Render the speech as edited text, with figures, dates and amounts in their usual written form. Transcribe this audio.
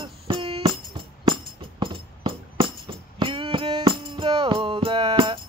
See, you didn't know that.